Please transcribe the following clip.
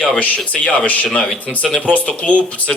Явище, це явище навіть. Це не просто клуб, це.